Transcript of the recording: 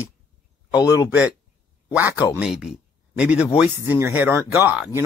a little bit wacko, maybe. Maybe the voices in your head aren't God.